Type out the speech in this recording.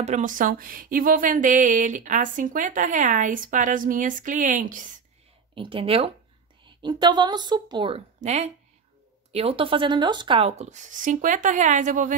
Promoção e vou vender ele a R$ 50 para as minhas clientes, entendeu? Então, vamos supor, né? Eu tô fazendo meus cálculos. R$ 50 eu vou vender.